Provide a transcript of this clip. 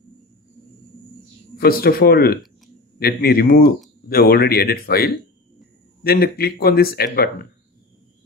First of all, let me remove the already added file. Then click on this add button.